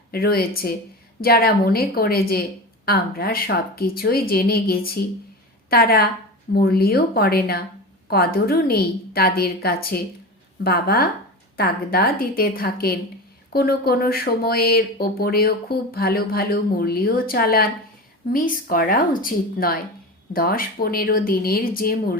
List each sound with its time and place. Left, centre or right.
0.1 s speech: left